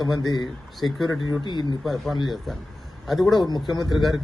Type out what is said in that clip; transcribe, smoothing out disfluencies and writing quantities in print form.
మంది security duty, ఇన్ని పనులు చేస్తాను. అది కూడా ముఖ్యమంత్రి గారికి.